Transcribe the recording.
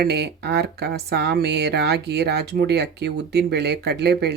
ಆರ್ಕ, ಸಾಮೆ, ರಾಗಿ, ರಾಜಮುಡಿ ಅಕ್ಕಿ, ಉದ್ದಿನಬೇಳೆ, ಕಡಲೆಬೇಳೆ.